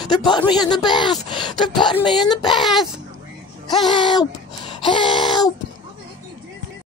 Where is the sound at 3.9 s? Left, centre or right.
Centre.